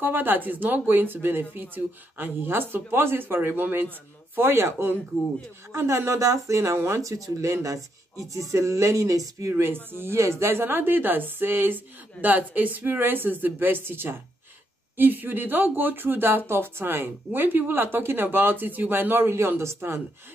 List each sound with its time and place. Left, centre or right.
0.0 s a woman's voice: right
4.4 s speech: right
9.5 s a woman's voice: right